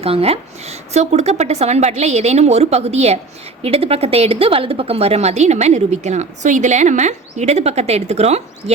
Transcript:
So கொடுக்கப்பட்ட சமன்பாட்டில் ஏதேனும் ஒரு பகுதியை இடது பக்கத்தை எடுத்து வலது பக்கம் வர்ற மாதிரி நம்ம நிரூபிக்கலாம். ஸோ இதில் நம்ம இடது பக்கத்தை எடுத்துக்கிறோம்.